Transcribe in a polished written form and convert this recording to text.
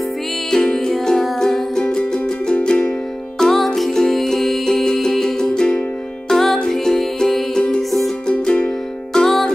I'll keep a piece.